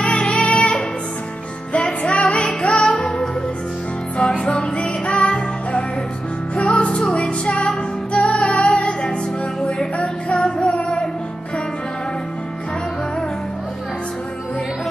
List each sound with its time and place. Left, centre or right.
0.0 s music: left
4.5 s music: left